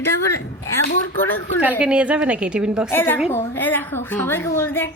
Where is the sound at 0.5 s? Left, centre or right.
Left.